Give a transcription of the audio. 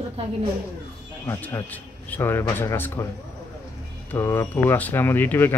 থাকি না। আচ্ছা আচ্ছা, শহরে বাসার কাজ করেন। তো আপু আসলে আমাদের ইউটিউবে।